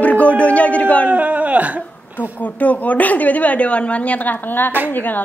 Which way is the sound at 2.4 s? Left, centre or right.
Left.